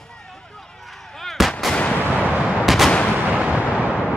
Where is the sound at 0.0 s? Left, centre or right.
Centre.